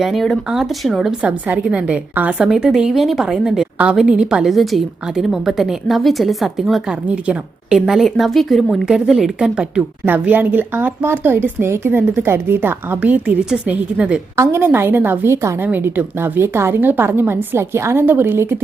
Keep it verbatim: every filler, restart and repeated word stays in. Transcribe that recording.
ദേവയാനിയോടും ആദർശിനോടും സംസാരിക്കുന്നുണ്ട്. ആ സമയത്ത് ദേവയാനി പറയുന്നുണ്ട്, അവൻ ഇനി പലതും ചെയ്യും, അതിനു മുമ്പ് തന്നെ നവ്യ ചില സത്യങ്ങളൊക്കെ അറിഞ്ഞിരിക്കണം, എന്നാലേ നവ്യക്കൊരു മുൻകരുതൽ എടുക്കാൻ പറ്റൂ. നവ്യാണെങ്കിൽ ആത്മാർത്ഥമായിട്ട് സ്നേഹിക്കുന്നുണ്ടെന്ന് കരുതിയിട്ടാ അഭിയെ തിരിച്ച് സ്നേഹിക്കുന്നത്. അങ്ങനെ നയന നവ്യയെ കാണാൻ വേണ്ടിയിട്ടും നവ്യയെ കാര്യങ്ങൾ പറഞ്ഞ് മനസ്സിലാക്കി അനന്തപുരിയിലേക്ക്.